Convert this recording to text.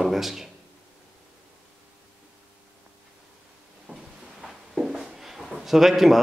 Håndvask. Så rigtig meget.